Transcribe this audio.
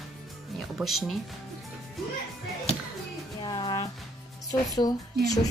يقبشني يا سوسو. شوف.